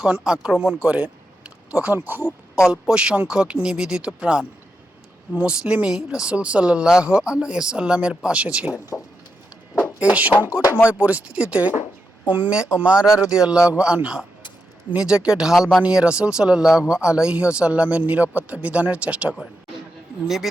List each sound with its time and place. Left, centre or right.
0.0 s a man's voice: centre
0.9 s a sound: centre
1.8 s speech: right
2.6 s a man's voice: centre
10.0 s a man's voice: centre
20.2 s speech: centre